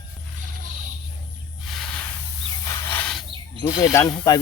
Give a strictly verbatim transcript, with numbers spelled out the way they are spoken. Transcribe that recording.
ডুবে ধান শুকাই।